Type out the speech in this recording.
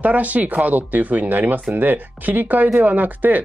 新しいカードっていう風になりますんで、切り替えではなくて、